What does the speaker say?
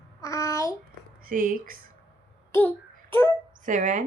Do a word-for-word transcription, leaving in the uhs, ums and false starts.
I six T seven.